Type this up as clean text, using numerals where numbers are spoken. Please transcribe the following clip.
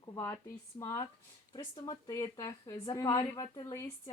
Куватий смак, при стоматитах, запарювати листя.